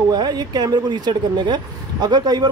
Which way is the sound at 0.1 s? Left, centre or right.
Right.